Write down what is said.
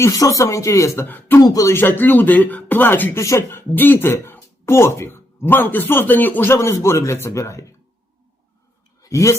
І що саме інтересно, трупи лежать, люди плачуть, кричать, діти, пофіг. Банки создані, уже вони збори, блядь, собирають. Є.